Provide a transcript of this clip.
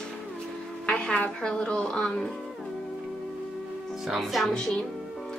I have her little sound machine.